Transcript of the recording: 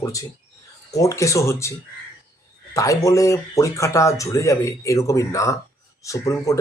করছে, কোর্ট কেসও হচ্ছে। তাই বলে পরীক্ষাটা ঝুলে যাবে এরকমই না। সুপ্রিম কোর্টের।